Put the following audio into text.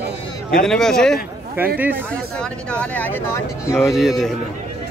कितने पैसे? 35। लो जी, ये देख लो।